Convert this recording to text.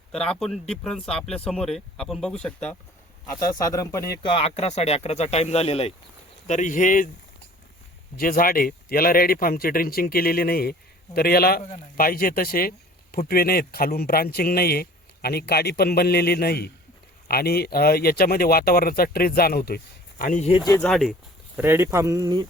तर आपण डिफरन्स आपल्या समोर आहे, आपण बघू शकता. आता साधारणपणे एक 11, 11:30चा टाईम झालेला आहे. तर हे जे झाड आहे याला रेडी फार्मची ड्रिंचिंग केलेली नाही आहे, तर याला पाहिजे तसे फुटवे नाहीत, खालून ब्रांचिंग नाही आहे आणि काडी पण बनलेली नाही आणि याच्यामध्ये वातावरणाचा स्ट्रेस जाणवतोय. आणि हे जे झाड आहे रेडी फार्मनी.